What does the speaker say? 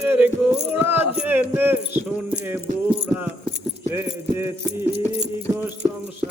গোড়া জেনে শুনে বুড়া সেজেছি গো সংসার।